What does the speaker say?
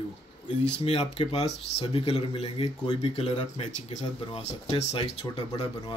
इसमें आपके पास सभी कलर मिलेंगे, कोई भी कलर आप मैचिंग के साथ बनवा सकते हैं, साइज छोटा बड़ा बनवा।